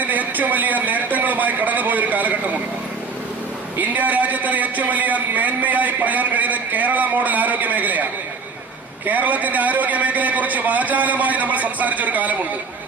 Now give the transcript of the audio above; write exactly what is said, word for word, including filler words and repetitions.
ഏറ്റവും വലിയ നേട്ടങ്ങളുമായി കടന്നുപോയൊരു കാലഘട്ടമുണ്ട്. ഇന്ത്യ രാജ്യത്തിലെ ഏറ്റവും വലിയ മേന്മയായി പറയാൻ കഴിയുന്ന കേരള മോഡൽ ആരോഗ്യ മേഖലയാണ്. കേരളത്തിന്റെ ആരോഗ്യ മേഖലയെക്കുറിച്ച് വാചാലമായി നമ്മൾ സംസാരിച്ച ഒരു കാലമുണ്ട്.